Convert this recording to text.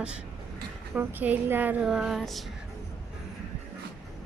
Okeyler var.